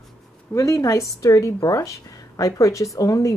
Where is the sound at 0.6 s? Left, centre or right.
Left.